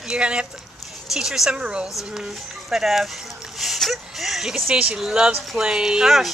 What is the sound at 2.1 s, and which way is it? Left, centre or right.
Speech, centre.